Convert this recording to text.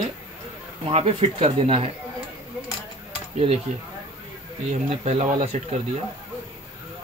वहाँ पे फिट कर देना है। ये देखिए, ये हमने पहला वाला सेट कर दिया।